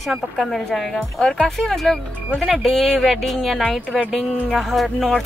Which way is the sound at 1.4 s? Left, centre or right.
Centre.